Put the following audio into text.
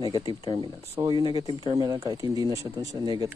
Negative terminal. So yung negative terminal, kahit hindi na siya dun sa negative.